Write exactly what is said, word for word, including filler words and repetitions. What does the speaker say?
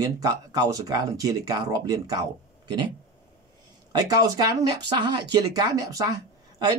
មានកោសិកានិងជាលិការាប់លានកោដគេណា ហើយកោសិកាហ្នឹងអ្នកផ្សះ ជាលិកាអ្នកផ្សះហើយ។